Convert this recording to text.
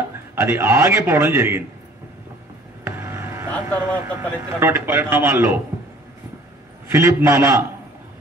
అది ఆగిపోవడం జరిగింది. దాని తర్వాత తలెత్తినటువంటి పరిణామాల్లో ఫిలిప్ మామా.